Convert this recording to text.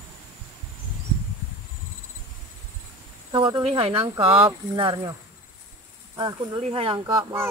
Kabah tu lihai nangkap sebenarnyo. Aku tu lihai nangkap.